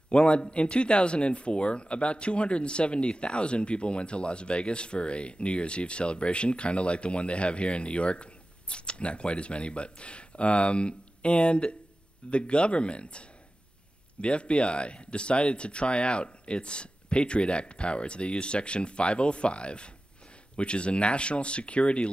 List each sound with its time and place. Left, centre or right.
0.1 s speech: left
14.2 s speech: left